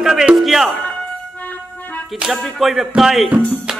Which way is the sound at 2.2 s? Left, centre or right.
Right.